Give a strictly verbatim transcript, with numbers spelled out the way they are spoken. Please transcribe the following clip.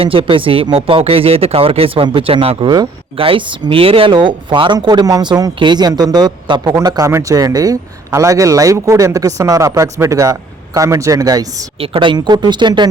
అని చెప్పేసి ముప్పావు కేజీ అయితే కవర్ కేసి పంపించాడు నాకు. గైస్, మీ ఏరియాలో ఫారం కోడి మాంసం కేజీ ఎంత ఉందో తప్పకుండా కామెంట్ చేయండి. అలాగే లైవ్ కోడి ఎంతకి ఇస్తున్నారు అప్రాక్సిమేట్గా కామెంట్ చేయండి గైస్. ఇక్కడ ఇంకో ట్విస్ట్ ఏంటంటే.